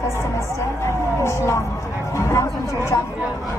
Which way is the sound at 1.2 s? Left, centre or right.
Left.